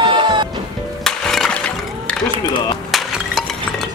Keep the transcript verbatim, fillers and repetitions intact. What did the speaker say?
좋습니다.